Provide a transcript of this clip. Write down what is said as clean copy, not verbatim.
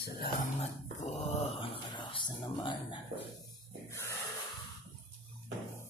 Salamat po. Nakaraos na naman.